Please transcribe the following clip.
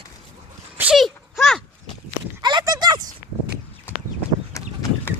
Psi! Ha! Ale to gać!